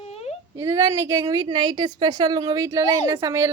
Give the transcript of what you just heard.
இதுதான் இன்றைக்கி எங்கள் வீட்டு நைட்டு ஸ்பெஷல். உங்கள் வீட்டிலலாம் என்ன சமையல்?